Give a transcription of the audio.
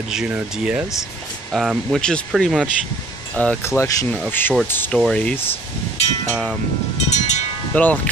Junot Díaz, which is pretty much a collection of short stories that all